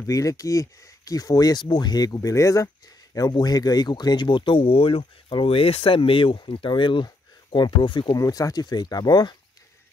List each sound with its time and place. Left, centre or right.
0.0 s speech: left
1.6 s speech: left
2.0 s speech: left
3.2 s speech: left
8.1 s speech: left